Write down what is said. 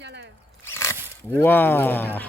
와.